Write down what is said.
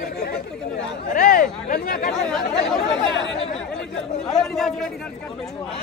अरे।